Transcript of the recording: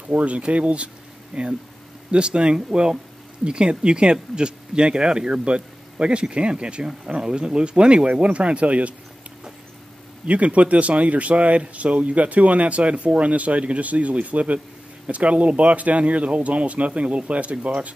Cords and cables, and this thing, well, you can't just yank it out of here, but well, I guess you can, can't you? I don't know, isn't it loose? Well, anyway, what I'm trying to tell you is you can put this on either side, so you've got two on that side and four on this side. You can just easily flip it. It's got a little box down here that holds almost nothing, a little plastic box.